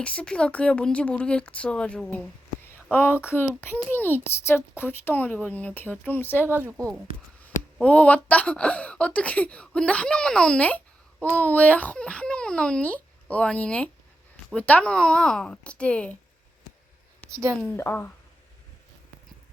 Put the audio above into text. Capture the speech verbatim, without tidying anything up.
엑스피가 그게 뭔지 모르겠어가지고. 아, 그 펭귄이 진짜 골칫덩어리거든요. 걔가 좀 세가지고. 오, 맞다. 어떻게? 근데 한 명만 나왔네? 어, 왜 한, 한 명만 나왔니? 어, 아니네. 왜 따로 나와? 기대. 기대했는데, 아.